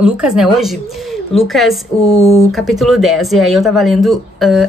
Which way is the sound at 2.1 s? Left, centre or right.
Centre.